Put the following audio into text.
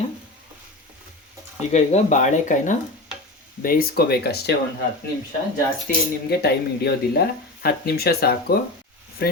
ಈಗ ಬಾಳೆಕಾಯಿನ ಬೇಯಿಸ್ಕೋಬೇಕಷ್ಟೇ ಒಂದು 10 ನಿಮಿಷ. ಜಾಸ್ತಿ ನಿಮಗೆ ಟೈಮ್ ಹಿಡಿಯೋದಿಲ್ಲ, 10 ನಿಮಿಷ ಸಾಕು.